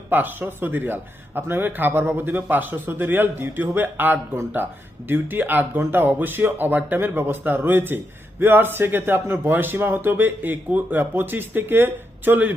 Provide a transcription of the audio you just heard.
500 Saudi Real. আপনাকে খাবার বাবদ দিবে 500 Saudi Real. Duty হবে 8 ঘন্টা। ডিউটি 8 ঘন্টা, অবশ্যই ওভারটাইমের ব্যবস্থা রয়েছে। ভিউয়ার্স, সেক্ষেত্রে আপনার বয়স সীমা হতে হবে 25 থেকে 40।